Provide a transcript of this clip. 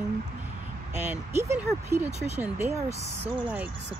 And even her pediatrician, they are so like